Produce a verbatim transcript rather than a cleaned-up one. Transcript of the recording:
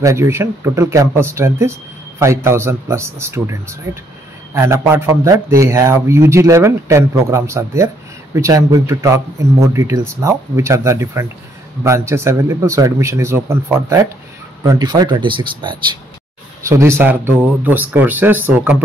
Graduation. Total campus strength is five thousand plus students, right? And apart from that, they have U G level ten programs are there, which I am going to talk in more details now, which are the different branches available. So admission is open for that twenty-five twenty-six batch. So these are the, those courses. So computer